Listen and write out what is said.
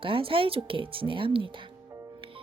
사이좋게 지내야 합니다.